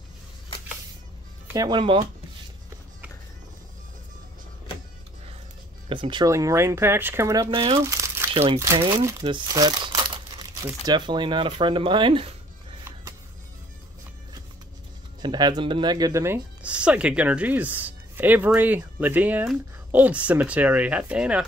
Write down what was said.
Can't win them all. Got some Chilling Rain packs coming up now. Chilling Pain. This set is definitely not a friend of mine. It hasn't been that good to me. Psychic Energies. Avery, Ledian, Old Cemetery, Hatena.